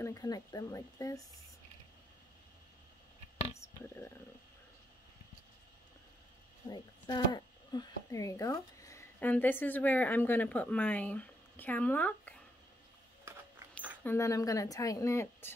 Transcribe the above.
Gonna connect them like this. Just put it on like that. There you go. And this is where I'm gonna put my Camlock, and then I'm gonna tighten it.